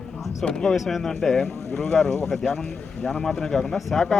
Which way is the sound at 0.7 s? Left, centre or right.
Centre.